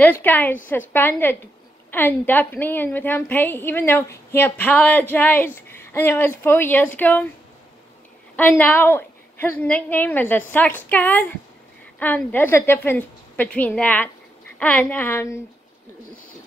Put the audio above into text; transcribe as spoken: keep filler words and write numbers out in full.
This guy is suspended indefinitely and without pay, even though he apologized, and it was four years ago. And now his nickname is a sex god. Um, there's a difference between that and um,